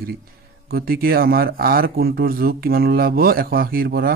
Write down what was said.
গতিকে আমাৰ আৰ কোণটোৰ জোখ কিমান ওলাব? 180ৰ পৰা।